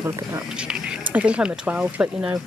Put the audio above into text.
Look at that. I think I'm a 12, but you know,